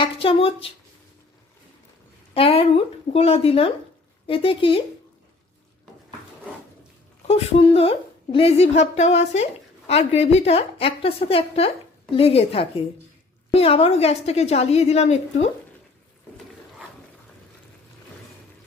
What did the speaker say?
1 চামচ অ্যারারুট গোলা দিলাম। এতে কি খুব সুন্দর গ্লেজি ভাবটাও আসে আর গ্রেভিটা একটার সাথে একটা লেগে থাকে। আমি আবারও গ্যাসটাকে জ্বালিয়ে দিলাম একটু।